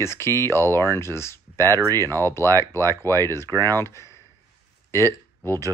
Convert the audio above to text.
Is key, all orange is battery, and all black, black, white is ground. It will just